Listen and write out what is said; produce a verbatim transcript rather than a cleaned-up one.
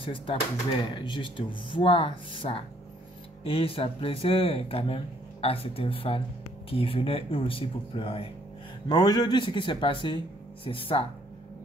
Ce stade pouvait juste voir ça. Et ça plaisait quand même à certains fans qui venaient eux aussi pour pleurer. Mais aujourd'hui, ce qui s'est passé, c'est ça.